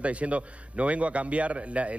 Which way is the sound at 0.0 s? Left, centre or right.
Right.